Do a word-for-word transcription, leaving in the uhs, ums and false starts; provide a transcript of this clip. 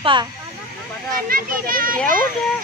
Apa? Ya udah.